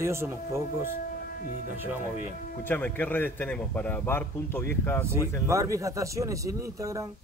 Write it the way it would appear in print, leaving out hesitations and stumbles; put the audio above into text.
Dios somos pocos y nos llevamos bien. Escuchame, ¿qué redes tenemos para bar.vieja? Sí, Bar Vieja Estaciones en Instagram.